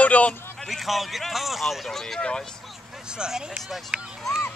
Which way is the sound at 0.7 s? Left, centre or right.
Centre.